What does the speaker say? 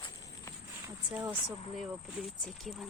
Оце особливо, подивіться, які вони.